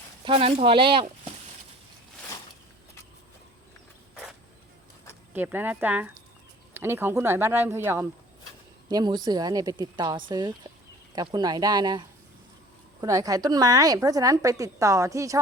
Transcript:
เท่านั้นพอแล้ว เก็บแล้วนะจ๊ะ อันนี้ของคุณหน่อยบ้านไร่พยอม เนี่ยหมูเสือเนี่ยไปติดต่อซื้อกับคุณหน่อยได้นะ คุณหน่อยขายต้นไม้ เพราะฉะนั้นไปติดต่อที่ช่อง